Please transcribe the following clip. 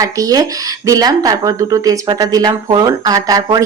ফাটিয়ে দিলাম, তারপর দুটো তেজপাতা দিলাম ফোড়ন, আর তারপর।